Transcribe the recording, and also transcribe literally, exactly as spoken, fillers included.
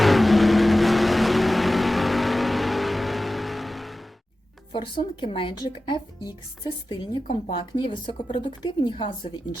Форсунки Magic F X – це стильні, компактні і високопродуктивні газові.